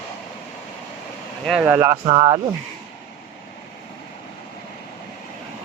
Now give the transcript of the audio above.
Ayan, lalakas ng alon.